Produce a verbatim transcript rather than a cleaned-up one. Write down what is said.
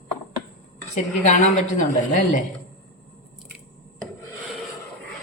ശരിക്കും കാണാൻ പറ്റുന്നുണ്ടല്ലോ അല്ലേ?